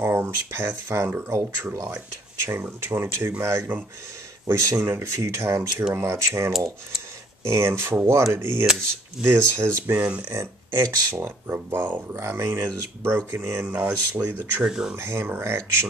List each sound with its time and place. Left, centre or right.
0.0 s speech: right
10.8 s speech: right
11.1 s speech: right
12.1 s speech: right
13.7 s speech: right
14.6 s speech: centre
15.0 s speech: right